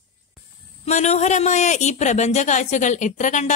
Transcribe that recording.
മനോഹരമായ ഈ പ്രപഞ്ച കാഴ്ചകൾ എത്ര കണ്ടാലും.